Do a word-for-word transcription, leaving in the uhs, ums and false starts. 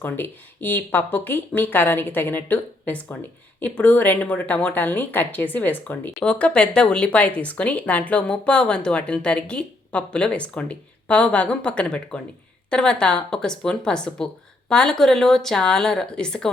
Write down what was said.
ఈ పప్పుకి మీ కారానికి తగినట్టు వేసుకోండి. ఇప్పుడు రెండు మూడు టమోటాలని కట్ చేసి వేసుకోండి. ఒక పెద్ద ఉల్లిపాయ తీసుకొని దాంట్లో ముప్పావు వంతు వాటిని తరిగి పప్పులో వేసుకోండి. పావు భాగం పక్కన పెట్టుకోండి. తర్వాత ఒక స్పూన్ పసుపు. పాలకూరలో చాలా ఇసుక.